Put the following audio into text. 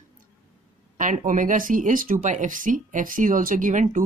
And omega c is 2 pi fc. Fc is also given 2